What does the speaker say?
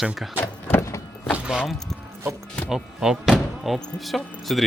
Машинка. Бам. Оп, оп, оп, оп. И все. Смотри.